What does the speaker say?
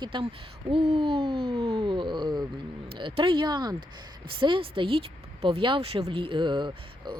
Там, у троянд. Все стоїть, пов'явши.